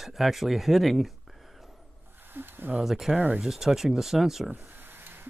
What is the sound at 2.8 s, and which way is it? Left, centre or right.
Speech, centre.